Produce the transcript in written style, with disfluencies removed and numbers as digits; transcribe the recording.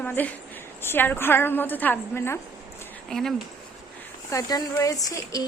আমাদের শেয়ার করার মতো থাকবে না। এখানে কার্টন রয়েছে।